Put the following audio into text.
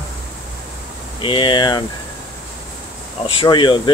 And I'll show you a